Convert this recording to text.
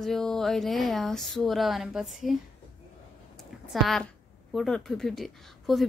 यो अहिले 16 भनेपछि 4 4:50 4।